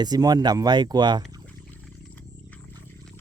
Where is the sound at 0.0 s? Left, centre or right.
Centre.